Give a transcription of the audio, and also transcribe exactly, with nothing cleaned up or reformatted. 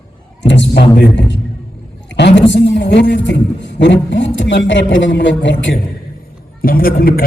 This month April. ആ ദിവസം നമ്മൾ ഓരോരുത്തരും ഒരു ബൂത്ത് മെമ്പറെ പോലെ നമ്മൾ വർക്ക് ചെയ്യണം. നമ്മളെ കൊണ്ട്.